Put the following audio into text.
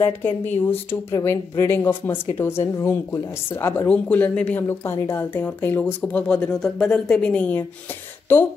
That can be used to prevent breeding of mosquitoes in room coolers. अब room cooler में भी हम लोग पानी डालते हैं और कई लोग उसको बहुत बहुत दिनों तक बदलते भी नहीं हैं। तो